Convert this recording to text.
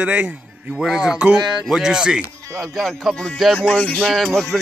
Today, you went into the coop. What'd you see? I've got a couple of dead ones, man. Must have been.